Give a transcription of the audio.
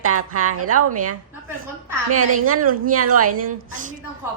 ตากผ้าให้เราแหม่ แล้วเป็นคนตาก แม่ได้เงินเฮีย100 อันนี้ต้องขอบ